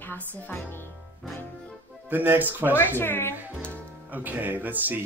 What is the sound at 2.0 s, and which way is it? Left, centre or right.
Speech, right.